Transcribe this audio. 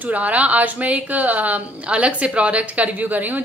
टुरारा। आज मैं एक अलग से प्रोडक्ट का रिव्यू कर रही हूँ।